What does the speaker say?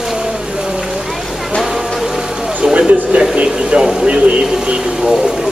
So with this technique, you don't really even need to roll.